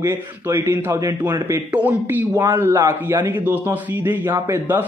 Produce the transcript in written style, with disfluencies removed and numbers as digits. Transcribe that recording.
तो 18,200 पे 21 लाख, यानी कि दोस्तों सीधे यहाँ पे 10